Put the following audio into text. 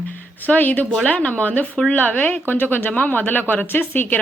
So இது போல் நம்ம வந்து ஃபுல்லாகவே கொஞ்சம் கொஞ்சமாக முதல்ல குறைச்சி சீக்கிரம்.